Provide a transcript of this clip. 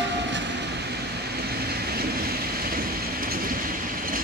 (no speech)